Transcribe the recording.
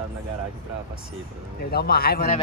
Na garagem pra ser, pra Deve dar uma raiva, né, velho?